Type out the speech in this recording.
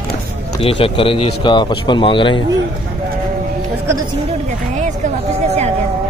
ये चेक करें जी, इसका 55 मांग रहे हैं। उसका तो सींग टूट गया था, इसका वापस कैसे आ गया?